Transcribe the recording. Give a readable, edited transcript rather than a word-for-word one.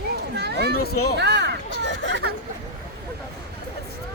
안 흔들었어.